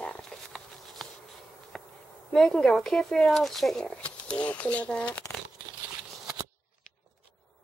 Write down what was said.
American Girl, carefree doll, straight hair. Yeah, we know that.